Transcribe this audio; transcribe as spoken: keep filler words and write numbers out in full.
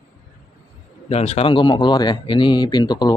Dan sekarang gue mau keluar ya. Ini pintu keluar.